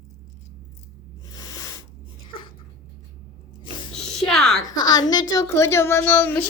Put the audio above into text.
Şak. Anne çok kocaman olmuş.